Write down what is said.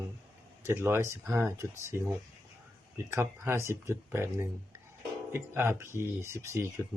715.46 Bitkub 50.81 XRP 14.